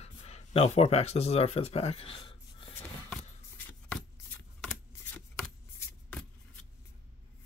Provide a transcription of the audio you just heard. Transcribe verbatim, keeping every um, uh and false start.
No, four packs. This is our fifth pack.